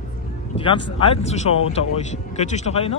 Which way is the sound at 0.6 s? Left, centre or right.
Centre.